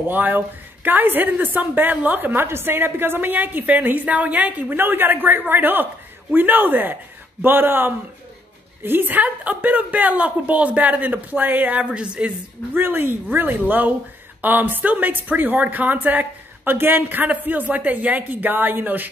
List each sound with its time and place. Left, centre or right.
0.1 s a woman's voice: right
12.7 s a woman's voice: right